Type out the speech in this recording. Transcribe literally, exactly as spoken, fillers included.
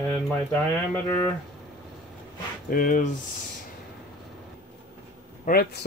And my diameter is, all right, so.